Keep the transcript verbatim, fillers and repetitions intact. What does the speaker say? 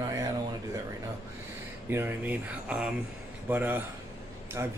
I don't wanna do that right now. You know what I mean? Um, but, uh, I've